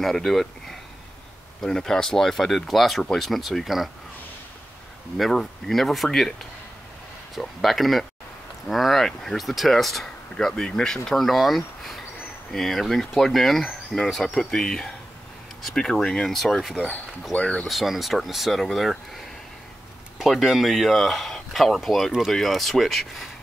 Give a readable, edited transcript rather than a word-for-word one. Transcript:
How to do it. But in a past life I did glass replacement, so you kind of never forget it. So back in a minute. All right, here's the test. I got the ignition turned on and everything's plugged in. You notice I put the speaker ring in. Sorry for the glare, the sun is starting to set over there. Plugged in the power plug, or the switch.